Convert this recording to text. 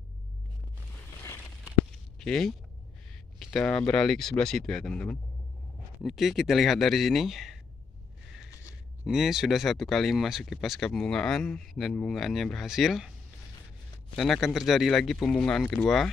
Oke, kita beralih ke sebelah situ ya teman-teman. Oke, kita lihat dari sini. Ini sudah satu kali memasuki pasca pembungaan dan pembungaannya berhasil. Dan akan terjadi lagi pembungaan kedua.